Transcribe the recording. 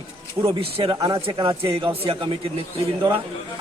পুরো বিশ্বের আনাচে কানাচে এই গাউসিয়া কমিটির নেতৃবৃন্দরা।